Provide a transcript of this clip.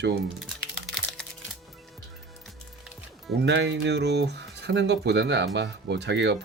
좀 온라인으로 사는 것보다는 아마 뭐 자기가